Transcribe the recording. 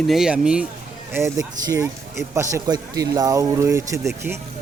নেই। আমি দেখছি এই পাশে কয়েকটি লাউ রয়েছে দেখি।